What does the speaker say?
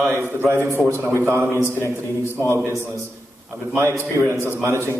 The driving force in our economy in Schenectady, small business. And with my experience as managing